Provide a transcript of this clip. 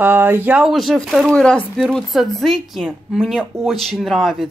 Я уже второй раз беру цадзики, мне очень нравится.